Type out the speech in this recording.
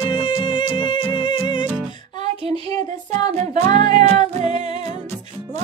I can hear the sound of violins.